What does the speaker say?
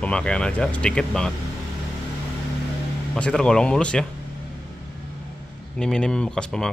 Pemakaian aja sedikit banget. Masih tergolong mulus ya. Ini minim bekas pemakaian.